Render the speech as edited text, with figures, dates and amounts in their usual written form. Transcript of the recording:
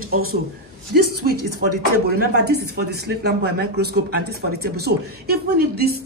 Also, this switch is for the table. Remember, this is for the slit lamp by microscope and this for the table. So even if this